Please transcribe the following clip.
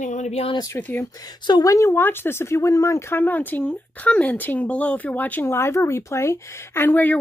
I'm going to be honest with you. So when you watch this, if you wouldn't mind commenting below if you're watching live or replay and where you're